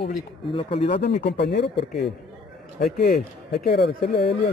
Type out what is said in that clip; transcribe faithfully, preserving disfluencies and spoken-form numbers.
Público. Y la calidad de mi compañero, porque hay que, hay que agradecerle a él y a